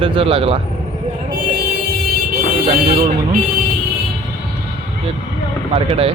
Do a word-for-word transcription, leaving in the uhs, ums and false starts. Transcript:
जर लागला तर गांधी रोड म्हणून एक मार्केट आहे.